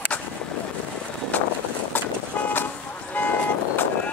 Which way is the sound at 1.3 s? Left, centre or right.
Left.